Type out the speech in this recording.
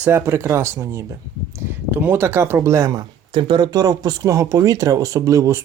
Все прекрасно ніби. Тому така проблема. Температура впускного повітря, особливо.